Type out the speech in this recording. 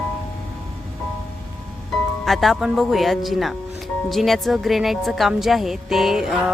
आता आपण बघूया जिना. जिन्याचं ग्रेनाईटचं काम जे आहे ते.